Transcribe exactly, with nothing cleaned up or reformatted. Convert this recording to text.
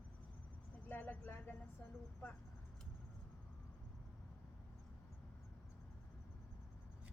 Naglalaglagan na sa lupa.